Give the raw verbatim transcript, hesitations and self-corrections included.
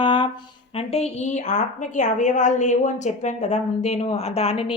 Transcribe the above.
అంటే ఈ ఆత్మకి అవయవాలు లేవు అని చెప్పాం కదా ముందేను. దానిని.